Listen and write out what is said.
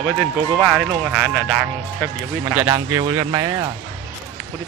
ไปเต้นโกโกวาในโรงอาหารน่ะดังแป๊บเดียว มันจะดังเกลียวกันไหมอ่ะ ผู้ที่